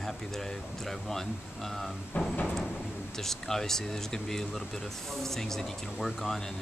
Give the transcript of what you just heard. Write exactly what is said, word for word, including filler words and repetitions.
Happy that I that I won. Um, I mean, there's obviously there's going to be a little bit of things that you can work on, and.